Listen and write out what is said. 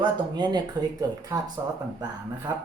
ว่าตรงนี้เนี่ยเคยเกิดคราบซอสต่างๆนะครับ